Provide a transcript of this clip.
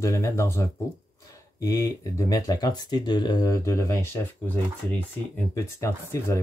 De le mettre dans un pot et de mettre la quantité de levain chef que vous avez tiré ici, une petite quantité, vous allez